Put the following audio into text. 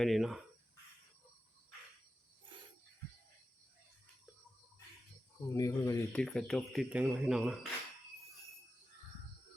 นี่เนาะ ห้องนี้เพิ่นก็สิติดกระจกติดหยังเนาะพี่น้องเนาะ